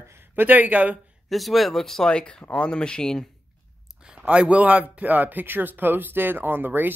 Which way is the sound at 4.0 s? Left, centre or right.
Centre.